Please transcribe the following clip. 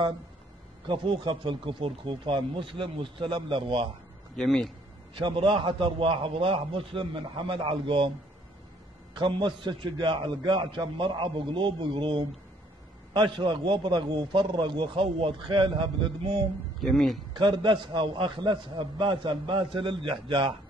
كفو كف الكفر كوفان مسلم واستلم الأرواح. جميل. شم راحت أرواح وراح مسلم من حمل على القوم. كم مس الشجاع القاع شم مرعى بقلوب وقروم. اشرق وابرق وفرق وخوض خيلها بالدموم. جميل. كردسها واخلسها بباسل باسل الجحجاح.